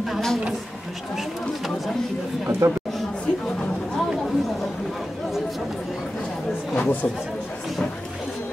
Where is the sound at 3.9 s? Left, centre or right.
Centre.